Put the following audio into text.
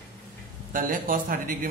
তাহলে cos 30 degree.